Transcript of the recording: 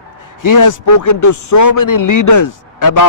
He has spoken to so many leaders about